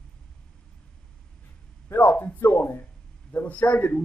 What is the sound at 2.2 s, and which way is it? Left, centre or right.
A man's voice, left.